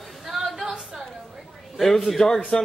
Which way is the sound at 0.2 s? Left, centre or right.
Centre.